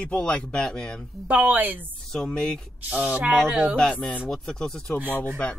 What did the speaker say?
People like Batman. Boys. So make a Marvel Batman. What's the closest to a Marvel Batman?